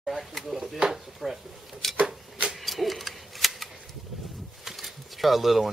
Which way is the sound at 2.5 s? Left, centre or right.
Centre.